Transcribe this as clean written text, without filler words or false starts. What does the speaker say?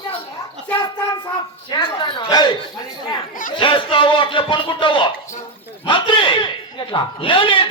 చేస్తాను సాబ్. చేస్తాను. ఏయ్, చేస్తావో అట్లే పనుకుంటావో? మంత్రి, ఎట్లా? నేను.